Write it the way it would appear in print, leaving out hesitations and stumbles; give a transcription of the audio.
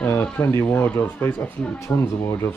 Plenty of wardrobe space, absolutely tons of wardrobe.